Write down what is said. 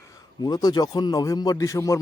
মূলত যখন November December.